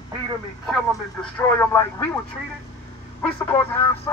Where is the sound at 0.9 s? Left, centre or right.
Centre.